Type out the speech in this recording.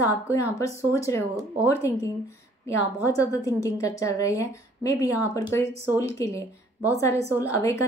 आपको यहाँ पर सोच रहे हो, ओवर थिंकिंग या बहुत ज़्यादा थिंकिंग कर चल रही है। मे बी यहाँ पर कोई सोल के लिए बहुत सारे सोल अवेकन।